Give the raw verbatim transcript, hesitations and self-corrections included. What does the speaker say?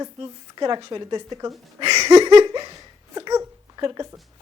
Kasınızı sıkarak şöyle destek alın. Sıkın karı kası.